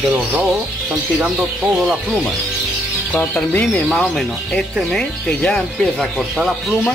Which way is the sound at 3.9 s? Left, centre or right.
Centre.